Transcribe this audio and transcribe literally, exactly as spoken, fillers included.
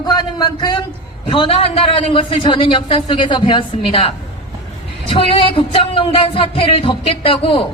요구하는 만큼 변화한다라는 것을 저는 역사 속에서 배웠습니다. 초유의 국정농단 사태를 덮겠다고.